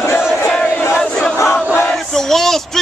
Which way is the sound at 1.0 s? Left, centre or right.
Centre.